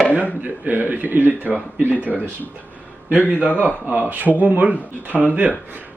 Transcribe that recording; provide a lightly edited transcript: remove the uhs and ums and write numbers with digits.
그러면 이제 이렇게 1리터가 됐습니다. 여기다가 소금을 타는데요.